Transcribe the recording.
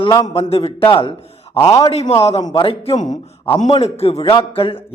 எல்லாம் வந்துவிட்டால் ஆடி மாதம் வரைக்கும் அம்மனுக்கு விழாக்கள்.